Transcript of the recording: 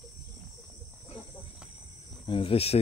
This